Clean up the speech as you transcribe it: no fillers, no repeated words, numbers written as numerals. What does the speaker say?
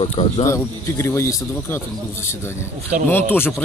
Адвокат, да? Да, у Пигарева есть адвокат, он был в заседании. У второго. Но он тоже.